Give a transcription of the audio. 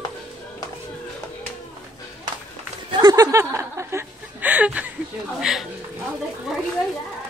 I was like, where are you guys at?